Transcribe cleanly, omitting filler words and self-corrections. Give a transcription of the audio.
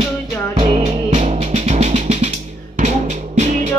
জলে। মুক্তির।